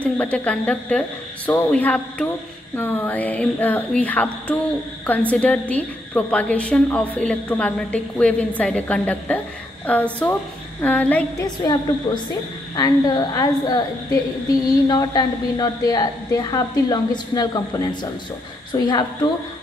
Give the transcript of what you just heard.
But a conductor, so we have to consider the propagation of electromagnetic wave inside a conductor. So like this we have to proceed, and as the E naught and B naught, they have the longitudinal components also. So we have to